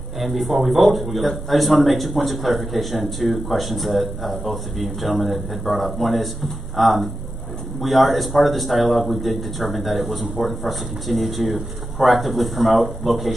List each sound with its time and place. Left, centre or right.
0.2 s a man's voice: centre